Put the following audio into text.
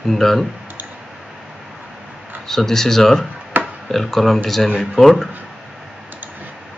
Done. So this is our L column design report.